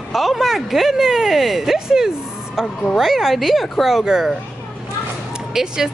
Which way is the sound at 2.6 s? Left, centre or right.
Centre.